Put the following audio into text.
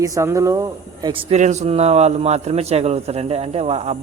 ఈ సందులో ఎక్స్పీరియన్స్ ఉన్న వాళ్ళు మాత్రమే చేయగలుగుతారండి. అంటే.